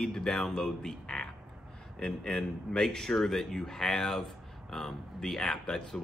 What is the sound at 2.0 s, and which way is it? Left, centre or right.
A man's voice, centre.